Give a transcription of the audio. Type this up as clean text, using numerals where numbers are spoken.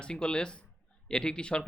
College. এটি একটি সরকারি।